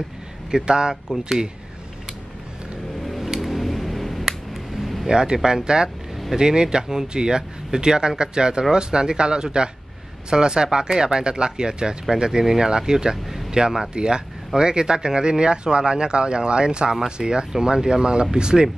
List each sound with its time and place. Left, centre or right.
0.5 s speech: right
1.0 s speech: centre
3.3 s a sound: centre
5.0 s speech: right
17.5 s speech: centre